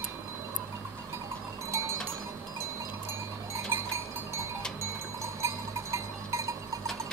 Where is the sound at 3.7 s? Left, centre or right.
Right.